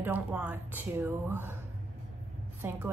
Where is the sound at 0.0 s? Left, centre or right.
Centre.